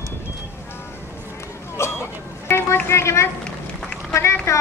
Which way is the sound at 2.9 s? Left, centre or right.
Left.